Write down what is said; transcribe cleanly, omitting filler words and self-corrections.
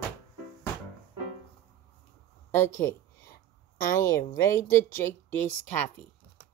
Okay, I am ready to drink this coffee.